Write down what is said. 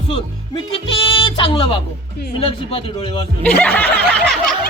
मी किती चांगलं वागो, मीनाक्षी पाहते डोळे वाचून.